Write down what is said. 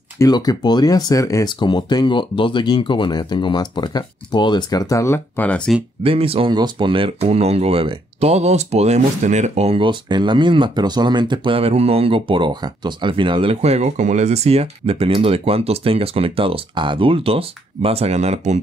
Y lo que podría hacer es, como tengo dos de ginkgo, bueno, ya tengo más por acá, puedo descartarla para así de mis hongos poner un hongo bebé. Todos podemos tener hongos en la misma, pero solamente puede haber un hongo por hoja. Entonces, al final del juego, como les decía, dependiendo de cuántos tengas conectados a adultos, vas a ganar puntos.